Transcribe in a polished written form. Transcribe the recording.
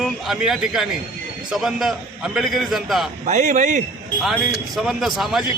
म्हणून आम्ही या ठिकाणी सबंध आंबेडकरी जनता भाई भाई आणि सबंध सामाजिक.